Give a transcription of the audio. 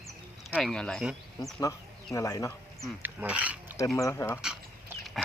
ใช่เหงื่อไหล เนาะเหงื่อไหลเนาะ มาเต็มเลยเหรอ